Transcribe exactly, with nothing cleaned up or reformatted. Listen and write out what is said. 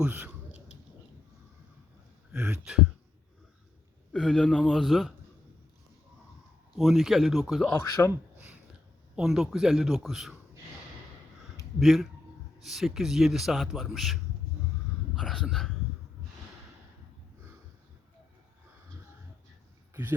Evet. Öğle namazı on iki elli dokuz, akşam on dokuz elli dokuz. Bir sekiz yedi saat varmış arasında. Güzel.